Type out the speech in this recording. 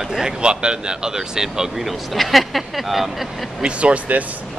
It's a heck of a lot better than that other San Pellegrino stuff. We sourced this.